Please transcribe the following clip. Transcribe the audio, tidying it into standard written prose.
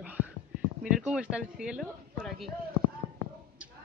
Mirad cómo está el cielo por aquí.